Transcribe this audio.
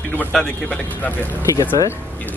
दुपट्टा देखिए पहले कितना प्यारा। ठीक है सर। ये।